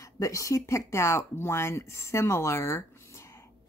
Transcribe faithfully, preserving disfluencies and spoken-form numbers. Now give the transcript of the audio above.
But she picked out one similar.